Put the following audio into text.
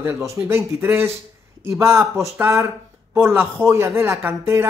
Del 2023 y va a apostar por la joya de la cantera.